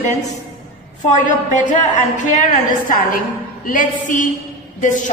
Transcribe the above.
Students, for your better and clear understanding, let's see this chart.